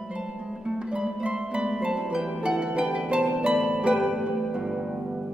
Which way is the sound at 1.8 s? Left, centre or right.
Right.